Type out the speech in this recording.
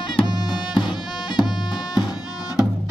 (no speech)